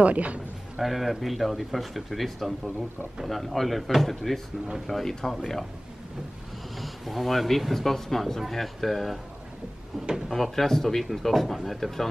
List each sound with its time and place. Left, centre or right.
0.0 s a man's voice: right
0.7 s speech: centre
6.8 s speech: centre
10.3 s speech: centre